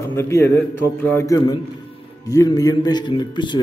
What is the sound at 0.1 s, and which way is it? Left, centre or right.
A man's voice, centre.